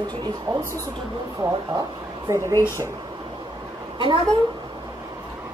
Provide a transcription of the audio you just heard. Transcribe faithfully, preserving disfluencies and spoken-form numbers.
Is also suitable for a federation. Another.